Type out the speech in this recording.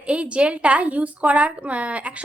এই জেলটা ইউজ করার এক